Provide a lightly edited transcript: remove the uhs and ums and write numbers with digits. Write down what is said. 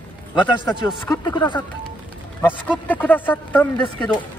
私たちを救ってくださった。救ってくださったんですけど、